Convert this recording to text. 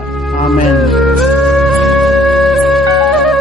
Amen.